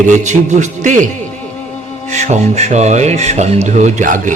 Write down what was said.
পেরেছি বুঝতে? সংশয় সন্দেহ জাগে।